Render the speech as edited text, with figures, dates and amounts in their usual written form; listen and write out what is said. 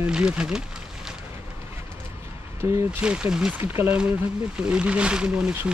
দিয়ে থাকে। তো এই হচ্ছে একটা বিস্কিট কালারের মধ্যে থাকবে। তো এই ডিজাইনটা কিন্তু অনেক সুন্দর।